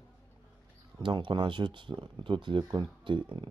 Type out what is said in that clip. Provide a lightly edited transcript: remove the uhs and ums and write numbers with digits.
Donc on ajoute toutes les quantités.